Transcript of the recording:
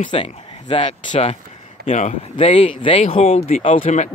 Thing that, you know, they hold the ultimate.